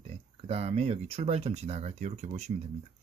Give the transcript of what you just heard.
그 다음에 여기 출발점 지나갈 때 이렇게 보시면 됩니다.